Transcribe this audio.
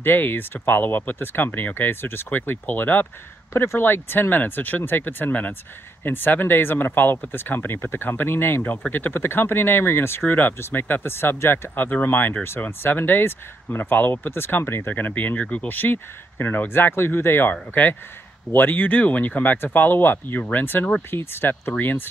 Days to follow up with this company, okay? So just quickly pull it up, put it for like 10 minutes. It shouldn't take but 10 minutes. In 7 days, I'm gonna follow up with this company. Put the company name. Don't forget to put the company name or you're gonna screw it up. Just make that the subject of the reminder. So in 7 days, I'm gonna follow up with this company. They're gonna be in your Google Sheet. You're gonna know exactly who they are, okay? What do you do when you come back to follow up? You rinse and repeat step 3 and